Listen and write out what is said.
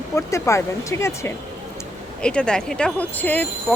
পরতে পারবেন, ঠিক আছে? এটা দেখ, এটা হচ্ছে।